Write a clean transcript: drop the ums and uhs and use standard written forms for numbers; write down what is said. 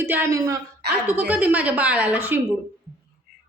ते आम्ही मग आज तू का कधी माझ्या बाळाला शिंबूड.